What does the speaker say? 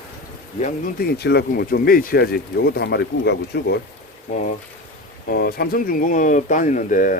이왕 눈탱이 칠라꾸면 좀 매일 치야지. 요것도 한 마리 구워가고 주고. 뭐 삼성중공업 다니는데.